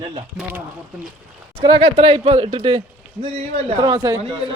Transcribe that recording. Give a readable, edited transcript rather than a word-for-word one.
ഭാസ്കരൊക്കെ എത്ര ഇപ്പൊ ഇട്ടിട്ട്? എത്ര മാസമായി?